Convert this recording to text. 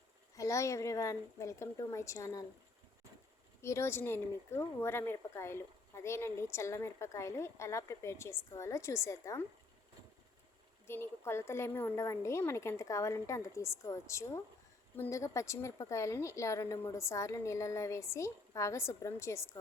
Hello everyone, welcome to my channel. ఈరోజు నేను మీకు ఊర మిరపకాయలు, అదేనండి చల్ల మిరపకాయలు ఎలా ప్రిపేర్ చేసుకోవాలో చూసేద్దాం. దీనికి కొలతలేమీ ఉండవండి, మనకి ఎంత కావాలంటే అంత తీసుకోవచ్చు. ముందుగా పచ్చిమిరపకాయలని ఇలా 2-3 సార్లు నీళ్ళల్లో వేసి బాగా శుభ్రం చేసుకోవాలి.